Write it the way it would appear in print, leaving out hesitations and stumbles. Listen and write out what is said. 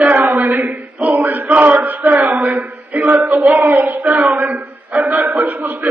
Down and he pulled his guards down and he let the walls down, and that which was